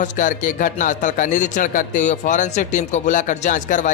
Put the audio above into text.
करके घटनास्थल का निरीक्षण करते हुए फॉरेंसिक टीम को बुलाकर जांच करवाई।